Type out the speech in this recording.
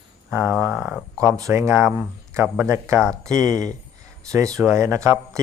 ความสวยงามกับบรรยากาศที่ สวยๆนะครับ